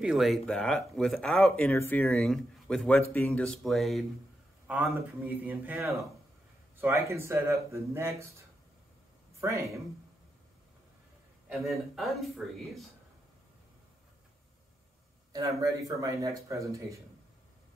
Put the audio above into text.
Manipulate that without interfering with what's being displayed on the Promethean panel. So I can set up the next frame and then unfreeze, and I'm ready for my next presentation.